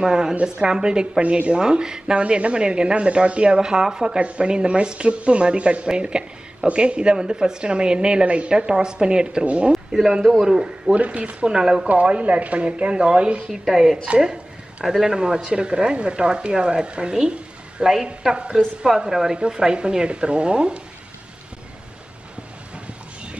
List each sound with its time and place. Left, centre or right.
0.0 s speech: centre
9.7 s speech: centre
10.4 s speech: centre
11.1 s speech: right
11.5 s speech: centre
11.9 s speech: right
13.5 s speech: centre
14.2 s a sound: right
14.9 s speech: centre
15.1 s speech: right
19.0 s speech: centre